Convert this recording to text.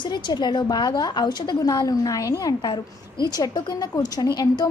ఉసిరి చెట్లలో బాగా ఔషధ గుణాలు ఉన్నాయని అంటారు. ఈ చెట్టు కింద కూర్చొని ఎంతో.